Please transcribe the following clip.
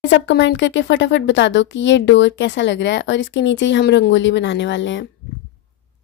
सब कमेंट करके फटाफट बता दो कि ये डोर कैसा लग रहा है और इसके नीचे ही हम रंगोली बनाने वाले हैं।